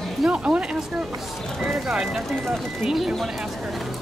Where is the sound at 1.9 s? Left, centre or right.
Centre.